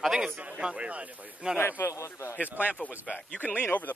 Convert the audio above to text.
I think it's... Huh? No. Plant foot was back. His plant foot was back. You can lean over the